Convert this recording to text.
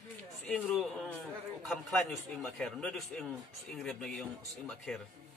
Sying ruh u kham khlaiñ u Sying Makher. Ym dei u Sying rit na ki ong Sying Makher.